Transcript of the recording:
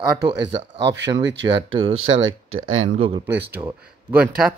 Auto is the option which you have to select in Google Play Store. Go and tap.